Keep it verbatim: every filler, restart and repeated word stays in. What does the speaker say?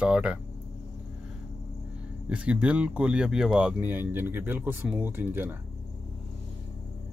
Start है इसकी, बिल्कुल ही अभी आवाज़ नहीं है इंजन की, बिल्कुल स्मूथ इंजन है।